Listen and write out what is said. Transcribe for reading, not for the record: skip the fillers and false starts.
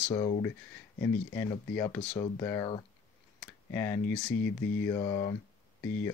In the end of the episode there, and you see the